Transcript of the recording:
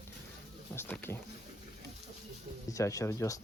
Ось такий. Дитяча радіостанція.